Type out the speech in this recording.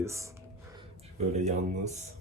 Böyle yalnız.